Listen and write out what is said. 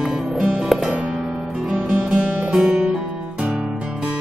(no speech)